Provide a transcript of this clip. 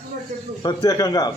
ప్రత్యేకంగా.